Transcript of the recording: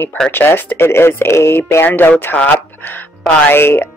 Purchased. It is a bandeau top by